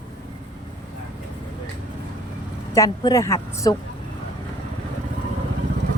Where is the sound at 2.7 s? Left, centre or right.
Centre.